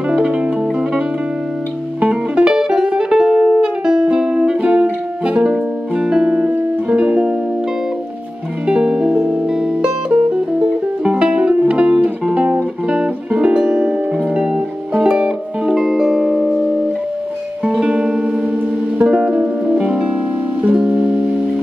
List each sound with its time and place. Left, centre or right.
0.1 s music: centre
2.0 s music: centre
8.6 s music: centre
17.6 s music: centre